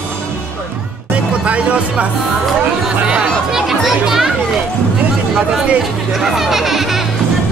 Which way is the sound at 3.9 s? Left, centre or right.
Centre.